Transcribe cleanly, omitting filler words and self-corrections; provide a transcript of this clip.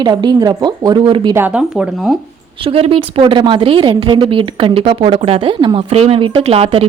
அப்படிங்கிறப்போ ஒரு ஒரு பீடாக தான் போடணும். சுகர் பீட்ஸ் போடுற மாதிரி ரெண்டு ரெண்டு பீட் கண்டிப்பாக போடக்கூடாது. நம்ம ஃப்ரேமை விட்டு கிளாத்தை.